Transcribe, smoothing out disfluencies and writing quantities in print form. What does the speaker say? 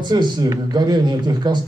Процессе горения этих костров.